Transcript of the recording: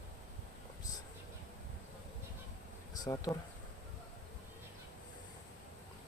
Опс. Фіксатор.